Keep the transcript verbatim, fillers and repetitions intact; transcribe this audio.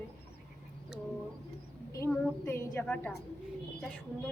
তো এই মুহূর্তে এই জায়গাটা যা সুন্দর।